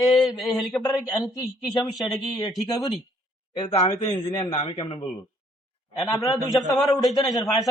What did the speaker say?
এই হেলিকপ্টারে কি কি সমস্যা, এটা কি ঠিক হবে নি? এটা তো আমি তো ইঞ্জিনিয়ার না, আমি কেমনে বলবো? এখন আপনারা 2 সপ্তাহ পরে উঠাইতে না ফায়ার।